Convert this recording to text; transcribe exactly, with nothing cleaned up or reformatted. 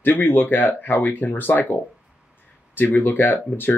Did we look at how we can recycle? Did we look at material?